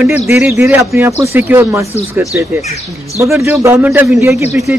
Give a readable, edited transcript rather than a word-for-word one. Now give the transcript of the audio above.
धीरे धीरे अपने आप को सिक्योर महसूस करते थे, मगर जो गवर्नमेंट ऑफ इंडिया की पिछले